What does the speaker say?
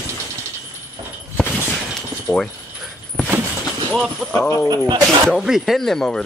Boy. Oh, don't be hitting him over